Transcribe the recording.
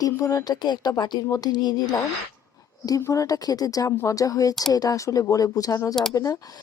ডিম ভুনাটাকে একটা বাটির মধ্যে নিয়ে নিলাম। ডিম ভুনাটা খেতে যা মজা হয়েছে এটা আসলে বলে বোঝানো যাবে না।